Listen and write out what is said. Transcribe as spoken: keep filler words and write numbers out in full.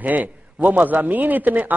हैं, वो मज़ामीन इतने।